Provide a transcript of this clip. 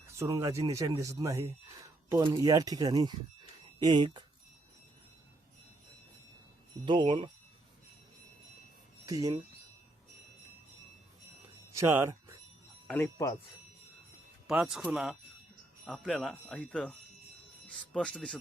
सुरुंगाची निशाणी दिसत नाही, पण या ठिकाणी 1, 2, 3, 4 आणि 5, 5 खुणा आपल्याला इथं स्पष्ट दिसत.